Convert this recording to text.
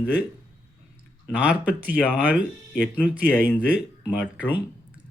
46805 மற்றும்.